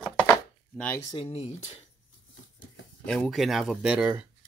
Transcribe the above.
Nice and neat. And we can have a better